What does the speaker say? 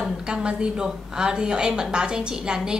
Căng margin rồi. Thì em vẫn báo cho anh chị là nên.